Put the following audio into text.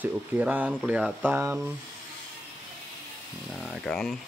Ukiran kelihatan. Nah kan.